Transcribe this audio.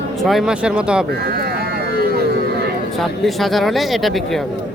6 মাসের মতো হবে। 26,000 হলে এটা বিক্রি হবে।